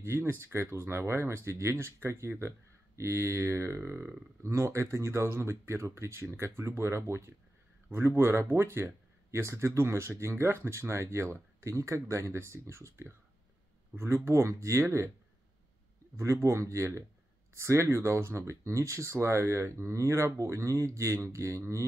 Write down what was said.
Медийность, какая-то узнаваемость, и денежки какие-то. Но это не должно быть первопричиной, как в любой работе. В любой работе, если ты думаешь о деньгах, начиная дело, ты никогда не достигнешь успеха. В любом деле целью должно быть не тщеславие, не деньги, не